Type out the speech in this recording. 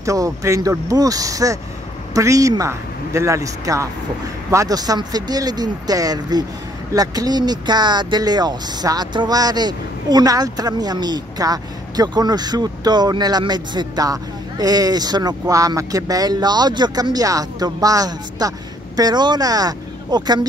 Prendo il bus prima dell'aliscafo, vado a San Fedele d'Intervi, la clinica delle ossa, a trovare un'altra mia amica che ho conosciuto nella mezza età e sono qua, ma che bello, oggi ho cambiato, basta, per ora ho cambiato.